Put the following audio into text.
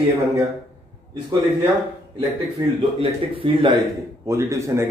ये बन गया, इसको लिख लिया इलेक्ट्रिक फील्ड, जो electric field I थी पॉजिटिव से नेगेटिव।